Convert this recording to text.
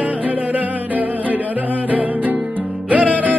(no speech)